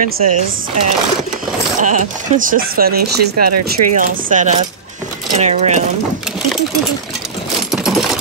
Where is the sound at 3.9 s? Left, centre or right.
Right.